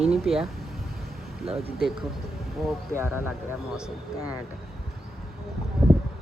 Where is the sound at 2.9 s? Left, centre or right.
Centre.